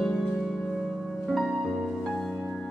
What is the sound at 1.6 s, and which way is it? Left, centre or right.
Music, centre.